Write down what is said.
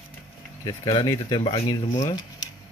Okey, sekarang ni kita tembak angin semua.